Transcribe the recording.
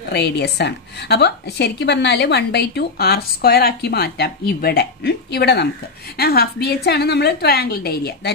Radius ആണ്. അപ്പോൾ ശരിക്കും പറഞ്ഞാൽ 1/2 r square ആക്കി മാറ്റാം ഇവിടെ. ഇവിടെ നമുക്ക് ഹാഫ് BH ആണ് നമ്മൾ ട്രയാങ്കിളിന്റെ ഏരിയ.